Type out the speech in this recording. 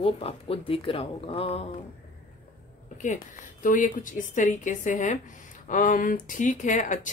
Hope आपको दिख रहा होगा। ओके, तो ये कुछ इस तरीके से है। ठीक है, अच्छा।